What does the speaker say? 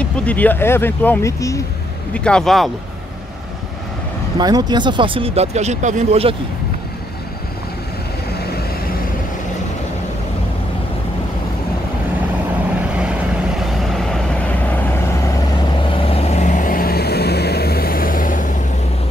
Poderia eventualmente ir de cavalo, mas não tinha essa facilidade que a gente está vendo hoje aqui.